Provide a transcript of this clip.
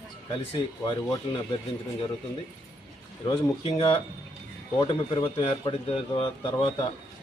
కలిసి వారి ఓట్లను అభ్యర్థించడం జరుగుతుంది. ఈరోజు ముఖ్యంగా కూటమి ప్రభుత్వం ఏర్పడిన తర్వాత.